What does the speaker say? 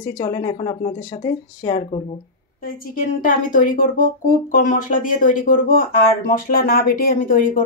চলেন এখন আপনাদের সাথে শেয়ার করব। তো এই চিকেনটা আমি তৈরি করব খুব কম মশলা দিয়ে তৈরি করব, আর মশলা না বেটে আমি তৈরি করব।